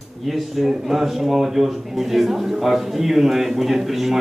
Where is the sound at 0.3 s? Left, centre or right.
Centre.